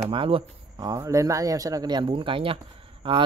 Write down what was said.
Thoải mái luôn. Đó, lên mã em sẽ là cái đèn 4 cánh nhá.